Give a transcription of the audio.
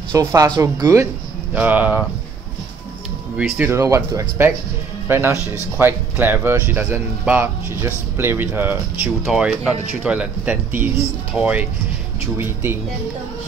So far so good. We still don't know what to expect. Right now she's quite clever. She doesn't bark. She just play with her chew toy, not the chew toy, like dentist toy, chewy thing.